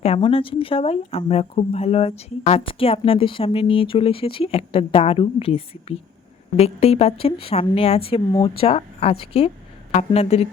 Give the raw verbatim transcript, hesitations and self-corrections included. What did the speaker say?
কেমন আছেন সবাই? আমরা খুব ভালো আছি। আজকে আপনাদের সামনে নিয়ে চলে এসেছি একটা দারুণ রেসিপি। দেখতেই পাচ্ছেন সামনে আছে মোচা। আজকে আপনাদের।